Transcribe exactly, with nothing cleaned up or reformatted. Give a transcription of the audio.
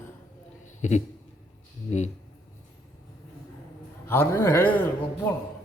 ಹ್ಞೂ. ಅವ್ರೇನು ಹೇಳಿದ್ರು ಒಪ್ಪೋಣ.